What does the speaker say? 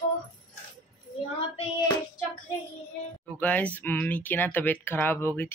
यहाँ पे ये चख रही है। तो गाइस मम्मी की ना तबीयत खराब हो गई थी।